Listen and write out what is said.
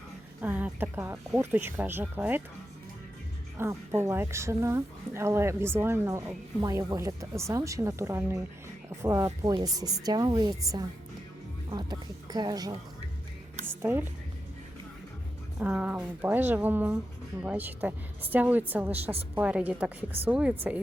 Така курточка, жакет полегшена, але візуально має вигляд замші натуральної, в поясі стягується. Такий casual стиль. В бежевому, бачите, стягується лише спереді, так фіксується. І